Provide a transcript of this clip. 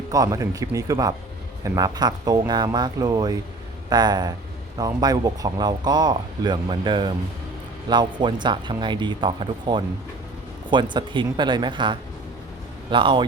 ก่อนมาถึงคลิปนี้คือแบบเห็นไหมผักโตงามมากเลย แต่น้องใบบัวบกของเราก็เหลืองเหมือนเดิม เราควรจะทำไงดีต่อคะทุกคน ควรจะทิ้งไปเลยไหมคะ แล้วเอา